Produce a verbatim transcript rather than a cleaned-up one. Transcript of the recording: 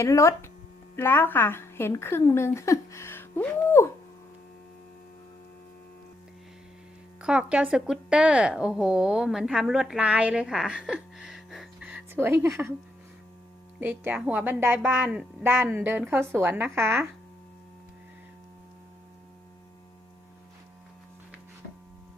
นรถ แล้วค่ะ เห็นครึ่งหนึ่ง อู้ คอกเจ้าสกูตเตอร์ โอ้โห เหมือนทำลวดลายเลยค่ะ สวยงาม นี่จ้ะหัวบันไดบ้านด้านเดินเข้าสวนนะคะ